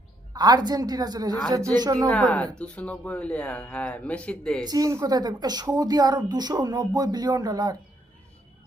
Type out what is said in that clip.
Argentina চলে এসেছে 290। 290 billion, হ্যাঁ, মেসির দেশ। চীন কোথায় থাকবে? Saudi Arab 290 billion dollar.